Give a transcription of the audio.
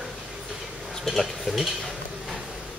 It's a bit lucky for me.